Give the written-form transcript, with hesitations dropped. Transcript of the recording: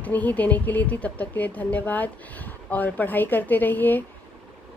इतनी ही देने के लिए थी। तब तक के लिए धन्यवाद और पढ़ाई करते रहिए।